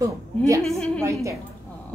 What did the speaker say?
Boom. Yes, right there.